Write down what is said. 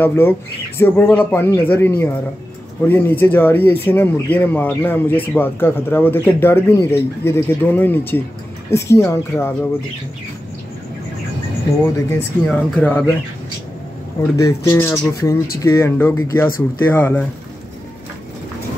आप लोग, इसे ऊपर वाला पानी नज़र ही नहीं आ रहा और ये नीचे जा रही है। इसे ना मुर्गे ने मारना है, मुझे इस बात का ख़तरा है। वो देखे डर भी नहीं रही, ये देखे दोनों ही नीचे, इसकी आंख ख़राब है, वो देखें इसकी आंख ख़राब है। और देखते हैं अब फिंच के अंडों की क्या सूरत हाल है।